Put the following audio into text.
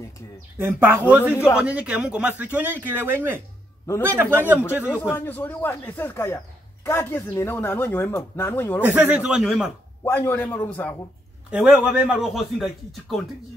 Empakho sinjo khonyenyekele mungo mwase, chonyenyekele wenywe. Kwenda fanya mchezo hiyo kwenda. Wanyo soli wa ese kaya. Kati ese nena nanu wanyola emalwa? Nanu wanyola? Ese wanyola emalwa. Wanyola emalwa musakhulu. Ewe waba emalwa okhosinga chikonti.